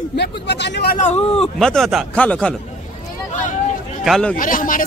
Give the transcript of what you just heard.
मैं कुछ बताने वाला हूँ। मत बता, खा लो खा लो खा लोगे। अरे हमारे।